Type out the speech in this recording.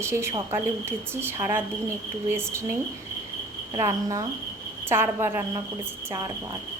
সেই সকালে উঠেছি, সারা দিন একটু রেস্ট নেই। রান্না চারবার রান্না করেছি, চারবার।